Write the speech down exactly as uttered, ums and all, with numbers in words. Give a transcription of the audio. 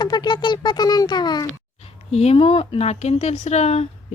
బుట్టలోకి వెళ్ళిపోతానంటావా? ఏమో, నాకేం తెలుసురా.